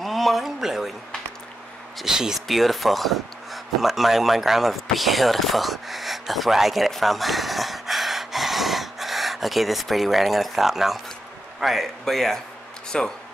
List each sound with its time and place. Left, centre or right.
0.0 s a sound: centre
2.0 s a man's voice: centre
12.9 s speech: centre